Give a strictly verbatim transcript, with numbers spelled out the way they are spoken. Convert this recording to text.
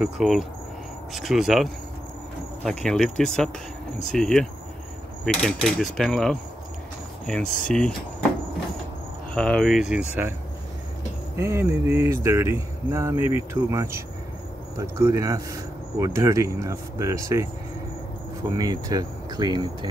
Took all screws out. I can lift this up and see here. We can take this panel out and see how it is inside. And it is dirty, not maybe too much, but good enough, or dirty enough, better say, for me to clean it.